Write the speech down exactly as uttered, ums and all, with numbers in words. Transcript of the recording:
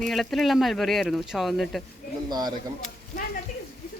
നീളത്തിലുള്ള മൾബറി ആയിരുന്നു, ചുവന്നിട്ട്. പിന്നെ നാരകം.